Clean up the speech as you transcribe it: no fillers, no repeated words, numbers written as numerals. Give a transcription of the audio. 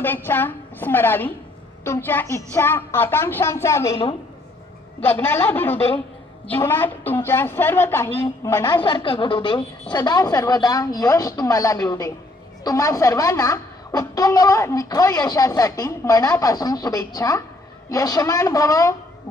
शुभेच्छा स्मरावी. तुमच्या इच्छा आकांक्षांचा वेलू गगनाला भिडू दे. जीवनात तुमच्या सर्व काही मनासारखं घडू दे. सदा सर्वदा यश तुम्हाला मिळू दे. तुम्हा सर्वांना उत्तुंग व निखळ यशासाठी मनापासून शुभेच्छा. यशमान भव.